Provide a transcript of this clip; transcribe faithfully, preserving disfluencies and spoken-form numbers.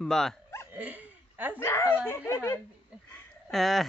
Va. Así. Ah.